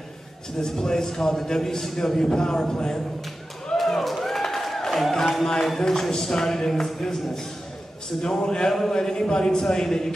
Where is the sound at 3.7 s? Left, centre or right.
Centre.